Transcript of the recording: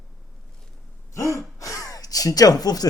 진짜 못 뽑네.